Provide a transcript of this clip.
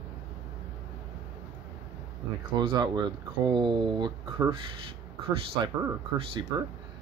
And we close out with Cole Kirschsieper, or Kirschsieper.